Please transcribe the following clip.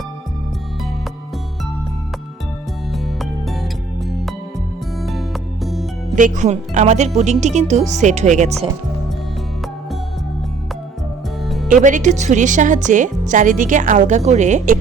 দেখুন, আমাদের পুডিংটি কিন্তু সেট হয়ে গেছে। এবার একটি ছুরির সাহায্যে চারিদিকে আলগা করে।